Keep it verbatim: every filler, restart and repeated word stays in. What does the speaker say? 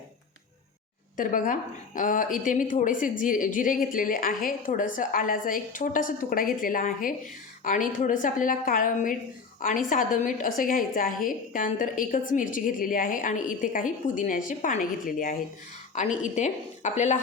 तर बघा, इथे मी थोडेसे जिरे जिरे घेतलेले आहे, थोडंसं आल्याचा एक छोटासा तुकडा घेतलेला आहे आणि थोडंसं आपल्याला काळं मीठ आणि साधं मीठ असं घ्यायचं आहे. त्यानंतर एकच मिरची घेतलेली आहे आणि इथे काही पुदिन्याचे पाने घेतलेली आहेत आणि इथे आपल्याला.